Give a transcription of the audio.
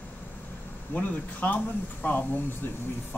One of the common problems that we